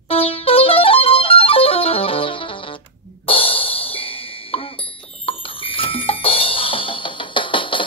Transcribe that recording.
(no speech)